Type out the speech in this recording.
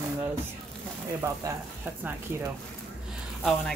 Those. Don't worry about that. That's not keto. Oh, and I